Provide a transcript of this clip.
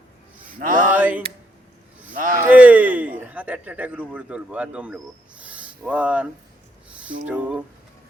9, 10। হাত একটা একটা করে উপরে তুলবো আর দম নেবো। 1, 2।